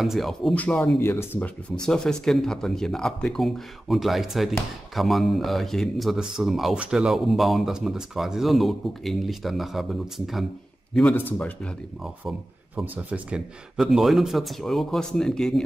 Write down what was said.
Sie auch umschlagen, wie ihr das zum Beispiel vom Surface kennt, hat dann hier eine Abdeckung und gleichzeitig kann man hier hinten so das zu einem Aufsteller umbauen, dass man das quasi so Notebook ähnlich dann nachher benutzen kann, wie man das zum Beispiel halt eben auch vom Surface kennt. Wird 49 Euro kosten, entgegen.